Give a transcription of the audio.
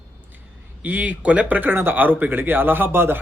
ಈ ಕೊಲೆ ಪ್ರಕರಣದ ಆರೋಪಿಗಳಿಗೆ ಅಲಹಾಬಾದ್.